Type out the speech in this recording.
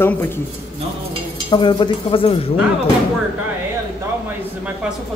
Tampa aqui. Não, não vou. Não, mas pode ter que ficar fazendo junto. Dava pra cortar ela e tal, mas é mais fácil eu